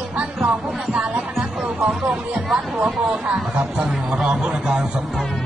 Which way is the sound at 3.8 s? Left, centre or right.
Centre.